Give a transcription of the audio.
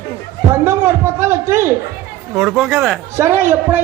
పందెం ఓడిపోతా వ్యక్తి. ఓడిపోం కదా. సరే, ఎప్పుడైతే.